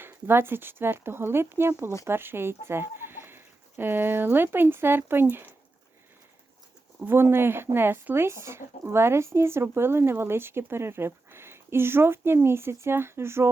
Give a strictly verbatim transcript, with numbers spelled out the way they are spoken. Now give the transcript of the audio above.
двадцять четвертого липня було перше яйце. Липень, серпень вони неслись, в вересні зробили невеличкий перерив. Із жовтня місяця,